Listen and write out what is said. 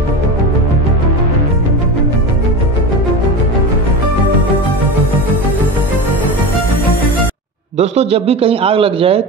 दोस्तों, जब भी कहीं आग लग जाए।